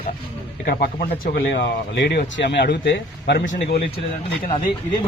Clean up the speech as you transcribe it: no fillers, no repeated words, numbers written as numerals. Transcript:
ఇక్కడ పక్క పంట వచ్చి ఒక లేడీ వచ్చి ఆమె అడిగితే పర్మిషన్ నీకు ఇచ్చలేదంటే నీకు అదే ఇదే.